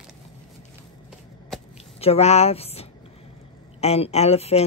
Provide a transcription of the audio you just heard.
Giraffes and elephants.